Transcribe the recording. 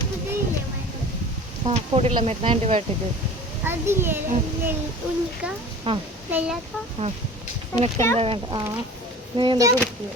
ആ, പൊടിയുള്ള മരുന്ന്, ആൻറ്റിബയോട്ടിക്. ആ. ആ, നിനക്കെന്താ വേണ്ട? ആ, നീ എന്താ കുടിക്കുക?